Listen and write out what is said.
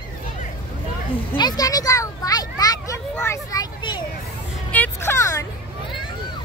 It's gonna go right back and forth like this. It's corn.